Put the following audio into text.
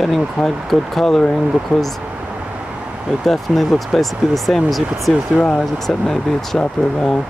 Getting quite good coloring because it definitely looks basically the same as you could see with your eyes, except maybe it's sharper.